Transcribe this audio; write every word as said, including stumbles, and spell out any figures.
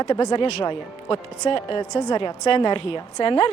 Тебе заряджає. От це, е, це заряд, це енергія. Це енергія.